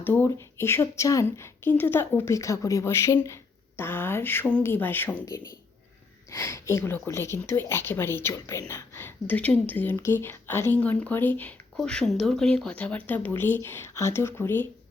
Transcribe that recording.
আদর এসব চান, কিন্তু তা উপেক্ষা করে বসেন তার সঙ্গী বা সঙ্গিনী। এগুলো করলে কিন্তু একেবারেই চলবে না। দুজন দুজনকে আলিঙ্গন করে, খুব সুন্দর করে কথাবার্তা বলে, আদর করে।